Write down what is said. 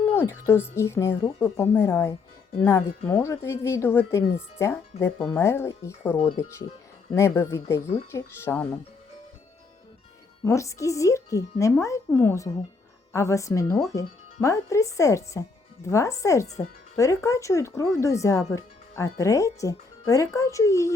Сумують, хто з їхньої групи помирає, і навіть можуть відвідувати місця, де померли їх родичі, небо віддаючи шану. Морські зірки не мають мозку, а восьминоги мають три серця. Два серця перекачують кров до зябр, а третє перекачує її.